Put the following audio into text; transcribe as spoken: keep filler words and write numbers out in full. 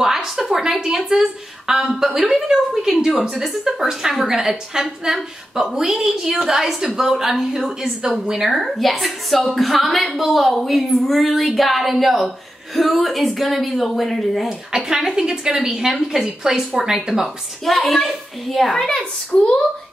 Watch the Fortnite dances, um, but we don't even know if we can do them. So this is the first time we're gonna attempt them, but we need you guys to vote on who is the winner. Yes, so comment below. We really gotta know who is gonna be the winner today. I kinda think it's gonna be him because he plays Fortnite the most. Yeah, My yeah. friend at school,